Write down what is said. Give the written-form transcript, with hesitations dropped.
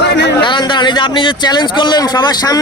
দাঁড়ান দাঁড়ান, এই যে আপনি যে চ্যালেঞ্জ করলেন সবার সামনে।